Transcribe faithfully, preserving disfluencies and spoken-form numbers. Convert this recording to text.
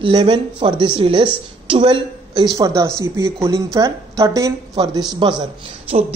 eleven for this relays, twelve is for the C P U cooling fan, thirteen for this buzzer. So